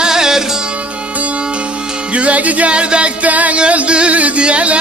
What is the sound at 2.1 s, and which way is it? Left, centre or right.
Music, right.